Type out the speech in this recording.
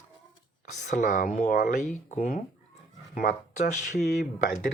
আসসালামু আলাইকুম মাছ চাষি ভাইদের।